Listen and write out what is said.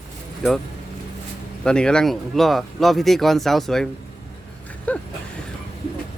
เดี๋ยว ตอนนี้กำลังรอพิธีกรสาวสวย